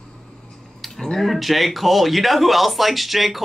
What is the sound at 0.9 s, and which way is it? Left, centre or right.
Speech, centre.